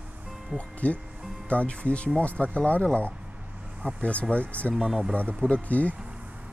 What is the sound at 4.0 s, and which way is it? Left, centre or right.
Speech, left.